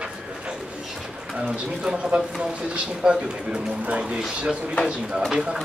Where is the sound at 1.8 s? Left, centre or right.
Right.